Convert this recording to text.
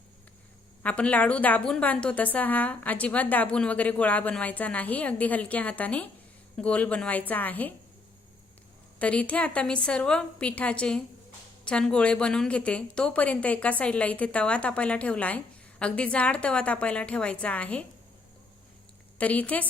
आपण लाडू दाबून बांधतो तसा हा अजिबात दाबून वगैरे गोळा बनवायचा नाही, अगदी हलक्या हाताने गोल बनवायचा आहे. तर इथे आता मी सर्व पिठाचे छान गोळे बनवून घेते. तोपर्यंत एका साईडला इथे तवा तापायला ठेवला आहे, अगदी जाड तवा तापायला ठेवायचा आहे. तर इथे